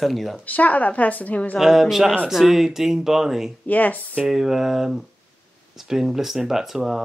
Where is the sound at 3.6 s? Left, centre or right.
Left.